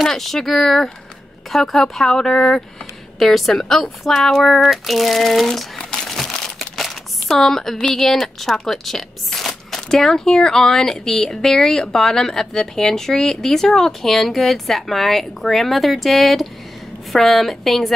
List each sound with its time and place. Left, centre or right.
0.0 s speech: centre
5.8 s crumpling: centre
6.3 s a sound: centre
8.6 s speech: centre